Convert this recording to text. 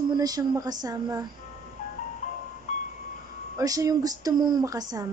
Mo na siyang makasama. Or siya yung gusto mong makasama.